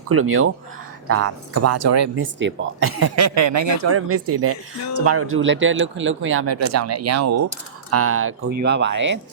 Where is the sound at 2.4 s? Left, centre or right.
Right.